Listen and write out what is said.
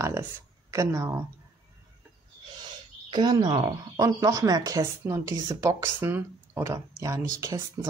Alles. Genau. Genau. Und noch mehr Kästen und diese Boxen, oder ja, nicht Kästen,